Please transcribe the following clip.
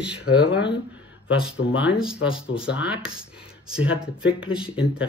Hören, was du meinst, was du sagst. Sie hat wirklich Interesse.